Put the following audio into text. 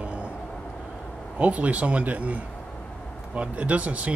Hopefully someone didn't. Well, it doesn't seem.